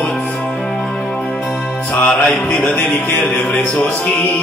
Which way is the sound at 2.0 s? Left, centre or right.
Left.